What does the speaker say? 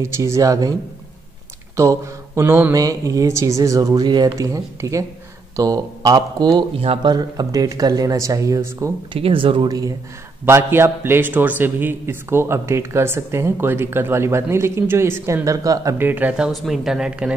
चीज़ें आ गई, तो उन्हों में ये चीज़ें ज़रूरी रहती हैं, ठीक है। तो आपको यहाँ पर अपडेट कर लेना चाहिए उसको, ठीक है, ज़रूरी है। बाकी आप प्ले स्टोर से भी इसको अपडेट कर सकते हैं, कोई दिक्कत वाली बात नहीं। लेकिन जो इसके अंदर का अपडेट रहता है उसमें इंटरनेट कनेक्शन।